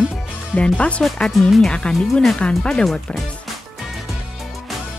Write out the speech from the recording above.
dan password admin yang akan digunakan pada WordPress.